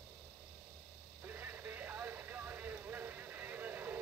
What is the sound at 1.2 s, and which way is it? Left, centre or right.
Radio, right.